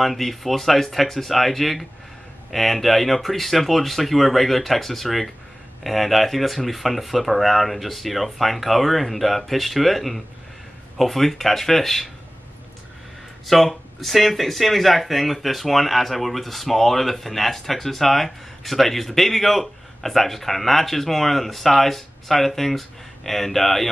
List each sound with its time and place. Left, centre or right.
0.0 s speech: centre
13.5 s speech: centre